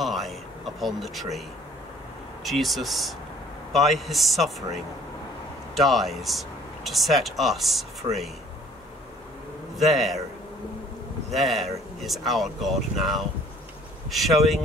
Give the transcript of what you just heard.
Die upon the tree. Jesus, by his suffering, dies to set us free. There, there is our God now, showing.